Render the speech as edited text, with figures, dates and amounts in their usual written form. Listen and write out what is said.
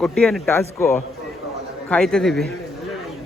ಕೊಟ್ಟಿಯಾನೆ task, ಕಾಯ್ತಿದ್ದೀವಿ.